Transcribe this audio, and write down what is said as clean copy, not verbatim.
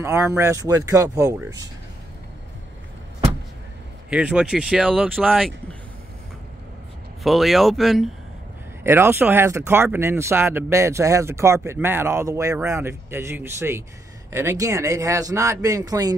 Armrest with cup holders. Here's what your shell looks like. Fully open. It also has the carpet inside the bed, so it has the carpet mat all the way around, as you can see. And again, it has not been cleaned.